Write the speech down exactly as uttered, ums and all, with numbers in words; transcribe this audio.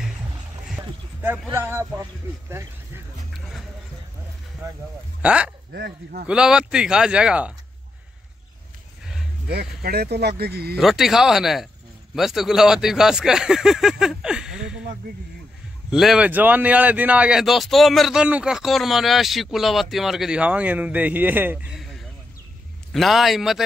हाँ कुलावती खा जाएगा। देख कड़े तो लग गई। रोटी खाओ है ना बस तो कुलावती खास कर। कड़े तो लग गई। ले भाई जवानी वाले दिन आ गए दोस्तों। मेरे दोनों का कोर मारे ऐसी कुलावती मार के दिखावांगे नु देखिए ना हिम्मत।